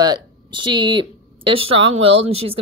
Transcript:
But she is strong-willed and she's going